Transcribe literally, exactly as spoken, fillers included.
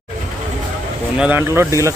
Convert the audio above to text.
ఉన్న దాంట్లో డీలక్స్.